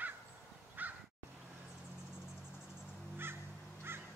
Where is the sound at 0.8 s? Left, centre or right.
Right.